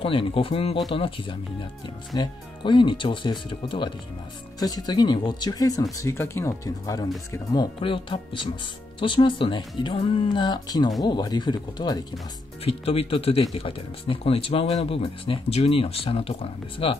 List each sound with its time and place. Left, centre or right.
0.0 s speech: left